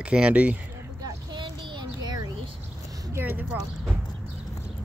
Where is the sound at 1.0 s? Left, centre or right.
Right.